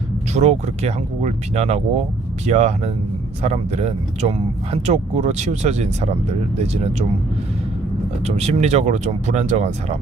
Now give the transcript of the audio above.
주로 그렇게 한국을 비난하고 비하하는 사람들은 좀 한쪽으로 치우쳐진 사람들 내지는 좀 심리적으로 좀 불안정한 사람.